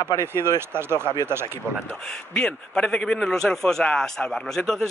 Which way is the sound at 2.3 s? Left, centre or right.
Centre.